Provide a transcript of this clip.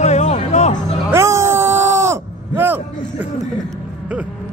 Jo! Jo! Jo!